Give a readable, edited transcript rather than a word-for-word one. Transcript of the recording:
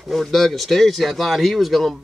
Over Doug and Stacy, I thought he was going to